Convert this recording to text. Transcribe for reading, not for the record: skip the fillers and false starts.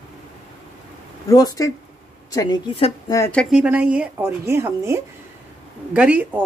Roasted चने की सब चटनी बनाई है और ये हमने गरी और।